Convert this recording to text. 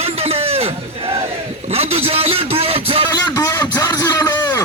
వెంటనే రద్దు చేయాలి. ట్రూ అప్ చేయాలి. ట్రూ అప్ ఛార్జీలను.